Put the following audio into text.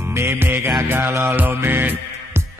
Mimi gagalolomin.